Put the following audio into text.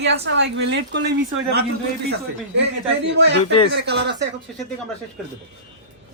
আসা লাগবে, লেট করলে মিস হয়ে যাবে কিন্তু। এই পিস, ওই পিস, দুই পিস আছে। দুই piece। Colour আছে, এখন শেষের দিকে আমরা শেষ করে দেবো।